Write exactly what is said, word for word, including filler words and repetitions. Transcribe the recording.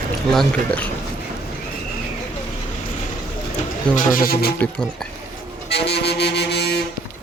Long rider ಇದು ರಾಣೆಬೆನ್ನೂರು ಡಿಪೋನೇ.